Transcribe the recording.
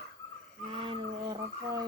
ഞാൻ ഉറപ്പായും.